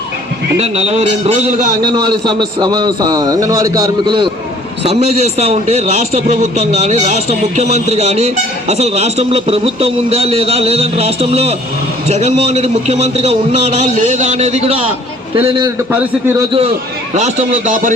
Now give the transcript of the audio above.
అంటే 42 రోజులుగా అంగన్వాడీ కార్మికులు సమ్మె చేస్తూ ఉంటే రాష్ట్ర ప్రభుత్వం కానీ రాష్ట్ర ముఖ్యమంత్రి కానీ అసలు రాష్ట్రంలో ప్రభుత్వం ఉందా లేదా, లేదంటే రాష్ట్రంలో జగన్మోహన్ రెడ్డి ముఖ్యమంత్రిగా ఉన్నాడా లేదా అనేది కూడా తెలియని పరిస్థితి ఈరోజు రాష్ట్రంలో.